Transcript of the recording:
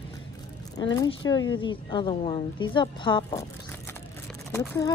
And let me show you these other ones. These are pop-ups. Look at how